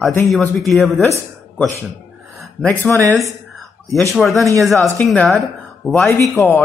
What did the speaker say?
I think you must be clear with this question. Next one is Yashvardhan. He is asking that why we call